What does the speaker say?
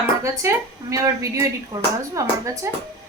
আমার কাছে? আমি আবার ভিডিও এডিট করবো, আসবো আমার কাছে?